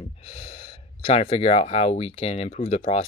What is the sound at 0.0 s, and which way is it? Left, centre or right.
Speech, left.